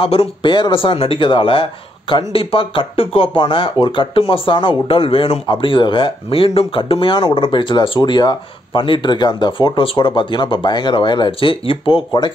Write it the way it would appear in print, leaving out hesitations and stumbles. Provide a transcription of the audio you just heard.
மாபெரும் பேரரசாக நடிக்கிறதால கண்டிப்பாக கட்டுக்கோப்பான ஒரு கட்டுமஸ்தான உடல் வேணும் அப்படிங்கிறத மீண்டும் கடுமையான உடற்பயிற்சியில் சூர்யா பண்ணிட்டு இருக்க அந்த ஃபோட்டோஸ் கூட பார்த்தீங்கன்னா இப்போ பயங்கர வைரல் ஆயிடுச்சு. இப்போது.